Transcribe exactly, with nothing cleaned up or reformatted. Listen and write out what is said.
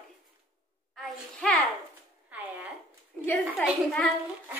I have. I have. Yes, I have.